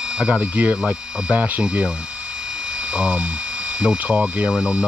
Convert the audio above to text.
I got to gear it like a bashing gearing. No tall gearing, no nothing.